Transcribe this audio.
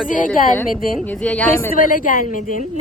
Geziye gelmedin. Geziye gelmedim. Festivale gelmedin.